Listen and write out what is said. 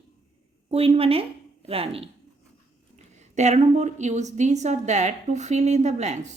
Queen মানে রানী। 13 নম্বর, use this or that to fill in the blanks.